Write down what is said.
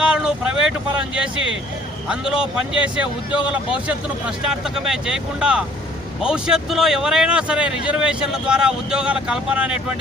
Private పరం చేసి అందులో పనిచేసే ఉద్యోగుల భవిష్యత్తును ప్రశ్నార్థకమే చేయకుండా భవిష్యత్తులో ఎవరైనా సరే రిజర్వేషన్ల ద్వారా ఉద్యోగాల కల్పన అనేటువంటి.